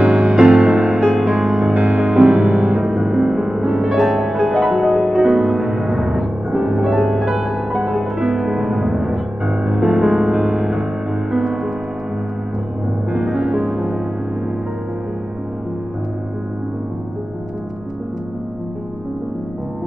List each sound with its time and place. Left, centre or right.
0.0 s music: centre
2.8 s music: centre; by 5.9 s right
5.9 s music: centre
9.5 s music: right
9.8 s music: right
13.1 s music: centre